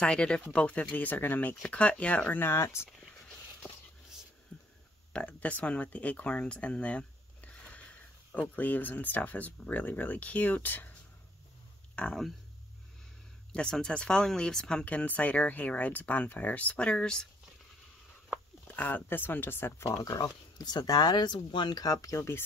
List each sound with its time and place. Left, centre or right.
0.0 s speech: centre
2.4 s speech: left
4.5 s a sound: left
5.1 s speech: left
11.9 s a sound: centre
13.5 s speech: centre
18.7 s speech: left
19.8 s speech: left